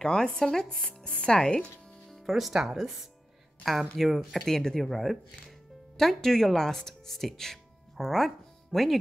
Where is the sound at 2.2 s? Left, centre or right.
Centre.